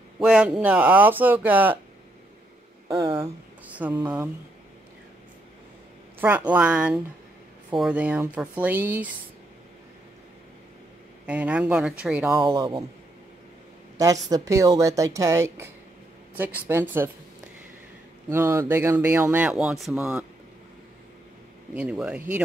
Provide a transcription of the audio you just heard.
Well, no, I also got some Frontline for them for fleas. And I'm going to treat all of them. That's the pill that they take. It's expensive. They're going to be on that once a month. Anyway, he